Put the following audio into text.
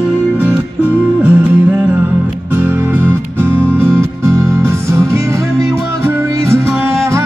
I leave it all. So give me one good reason why.